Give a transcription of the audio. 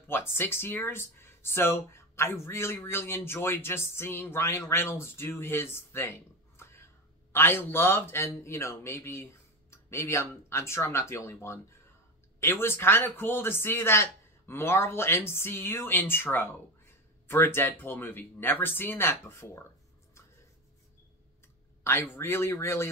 what, 6 years? So I really, really enjoyed just seeing Ryan Reynolds do his thing. I loved, and, you know, maybe I'm sure I'm not the only one. It was kind of cool to see that Marvel MCU intro for a Deadpool movie. Never seen that before. I really, really